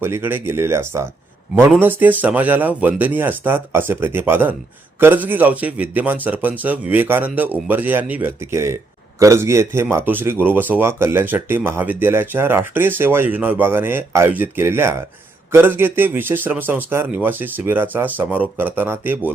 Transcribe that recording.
पलीकडे गेलेले असतात, म्हणूनच ते समाजाला वंदनीय असतात, असे प्रतिपादन करजगी गावचे विद्यमान सरपंच विवेकानंद उंबरजे यांनी व्यक्त केले. करजगी येथे मातोश्री गुरुबसव्वा कल्याण शेट्टी महाविद्यालयाच्या राष्ट्रीय सेवा योजना विभागाने आयोजित केलेल्या करजगी येथे विशेष श्रमसंस्कार निवासी शिबिराचा समारोप करताना ते बोलत.